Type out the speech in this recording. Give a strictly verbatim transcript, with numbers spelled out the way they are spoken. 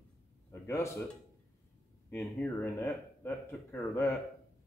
A gusset in here, and that, that took care of that.